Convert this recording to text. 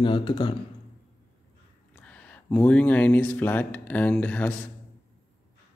ഇതിനകത്ത് കാണും. Moving iron is flat and has.